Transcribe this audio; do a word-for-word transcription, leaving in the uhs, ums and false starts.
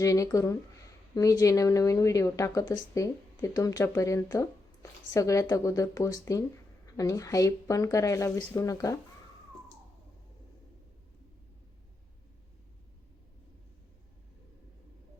जेणेकरून मी जे नवीन नवीन व्हिडिओ टाकत असते ते तुमच्यापर्यंत सगळ्यात अगोदर पोहोचतील. आणि हाईप पण करायला विसरू नका.